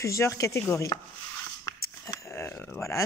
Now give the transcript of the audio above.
Plusieurs catégories. Voilà.